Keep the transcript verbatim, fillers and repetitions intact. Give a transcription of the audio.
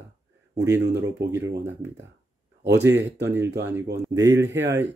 우리 눈으로 보기를 원합니다. 어제 했던 일도 아니고 내일 해야 할